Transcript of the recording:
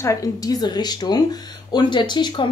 Halt in diese Richtung und der Tisch kommt